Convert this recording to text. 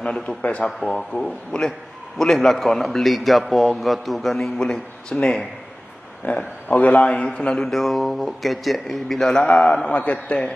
Keno duk tupe sapo, aku buleh belako nok beli gapo, gatu gani buleh sene. Ore lain keno duduk kecek, bilo lah nok make teh.